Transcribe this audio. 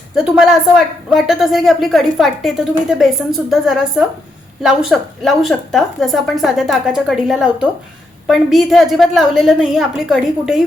जर तुम्हाला असं वाटत असेल की आपली कढी फाटते तर तुम्ही इथे बेसनसुद्धा जरासं लावू शकता, जसं आपण साध्या ताकाच्या कढीला लावतो. पण मी इथे अजिबात लावलेलं नाही, आपली कढी कुठेही.